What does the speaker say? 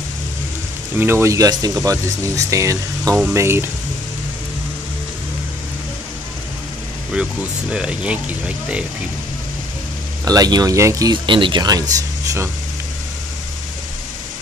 Let me know what you guys think about this new stand, homemade. Real cool. Look at that Yankees right there, people. I like, you know, Yankees and the Giants. So.